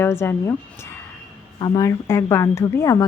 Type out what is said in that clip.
জানিও। আমার এক বান্ধবী।